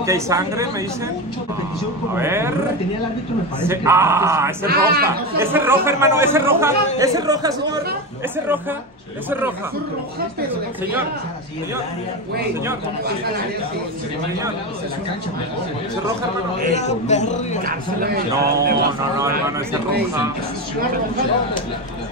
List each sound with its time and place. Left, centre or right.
0.0 s speech: centre
2.1 s speech: centre
3.6 s speech: centre
4.6 s a man's voice: right
5.0 s speech: centre
16.7 s a man's voice: centre
17.6 s a man's voice: right